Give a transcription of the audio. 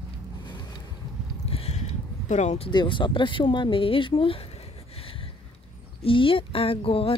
Pronto, deu só pra filmar mesmo. E agora